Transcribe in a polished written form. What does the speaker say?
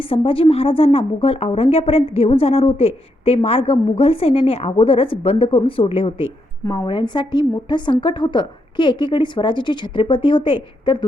संभाजी महाराजांना मुघल औरंग्यापर्यंत घेऊन जाणार होते ते मार्ग मुघल सैन्याने अगोदरच बंद करून सोडले होते. मावळ्यांसाठी मोठं संकट होतं की एकीकडे स्वराज्याचे छत्रपती होते तर.